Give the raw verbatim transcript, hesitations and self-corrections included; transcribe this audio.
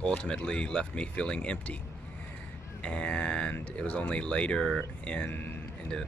Ultimately left me feeling empty. And it was only later in into